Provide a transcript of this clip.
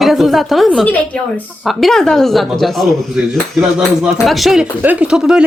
Biraz hızlı at, tamam mı? Seni bekliyoruz. Ha, biraz daha hızlı Olmadı. atacağız. Al onu Kuzeyciğim. Biraz daha hızlı atar Bak şöyle Öykü topu böyle.